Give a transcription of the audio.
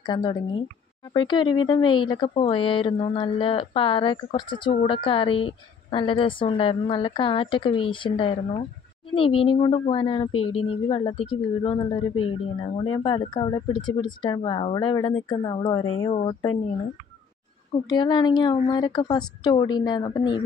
തുടങ്ങി. അപ്പോഴേക്കും ഒരുവിധം വെയിലൊക്കെ പോയായിരുന്നു. നല്ല പാറയൊക്കെ കുറച്ച് ചൂടൊക്കെ ആറി നല്ല രസമുണ്ടായിരുന്നു. നല്ല കാറ്റൊക്കെ വീശിണ്ടായിരുന്നു. ഈ നിവീനെയും കൊണ്ട് പോകാനാണ് പേടി. നിവി വെള്ളത്തേക്ക് വീഴുമോ എന്നുള്ളൊരു പേടിയാണ്. അതുകൊണ്ട് ഞാൻ പതുക്കെ അവളെ പിടിച്ച് പിടിച്ചിട്ടാണ് പോയത്. അവളെവിടെ നിൽക്കുന്നത്, അവൾ ഒരേ ഓട്ടം തന്നെയാണ്. കുട്ടികളാണെങ്കിൽ അവന്മാരൊക്കെ ഫസ്റ്റ് ഓടിയിട്ടുണ്ടായിരുന്നു. അപ്പം നിവി.